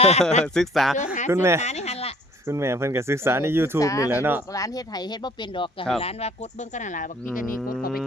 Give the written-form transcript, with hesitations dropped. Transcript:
ศึกษา คุณแม่ ศึกษาในหันละ คุณแม่เพิ่นก็ศึกษาใน YouTube นี่แหละเนาะ ลูกหลานเฮ็ดให้เฮ็ดบ่เป็นดอกก็ ครับ ให้หลานว่ากดเบิ่งกันนั่นล่ะบักพริกอันนี้กดเข้าไป